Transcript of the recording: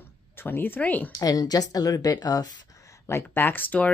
23. And just a little bit of like backstory.